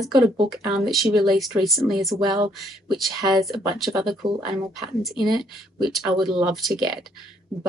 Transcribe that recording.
Got a book that she released recently as well, which has a bunch of other cool animal patterns in it, which I would love to get.